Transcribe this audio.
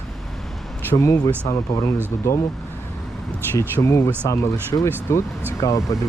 Чому ви саме повернулись додому? Чи чому ви саме лишились тут? Цікаво подивитися.